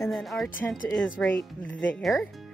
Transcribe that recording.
And then our tent is right there.